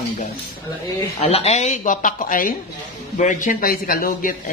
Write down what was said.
Ala eh, gwapa ko ay. Virgin pa si Kalugit.